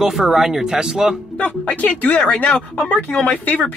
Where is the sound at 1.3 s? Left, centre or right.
Left.